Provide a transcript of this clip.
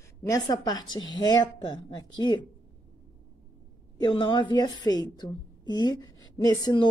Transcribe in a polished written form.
Nessa parte reta aqui, eu não havia feito. E nesse